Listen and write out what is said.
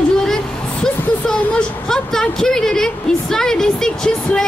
Sus pus olmuş, hatta kimileri İsrail'e destek için sıraya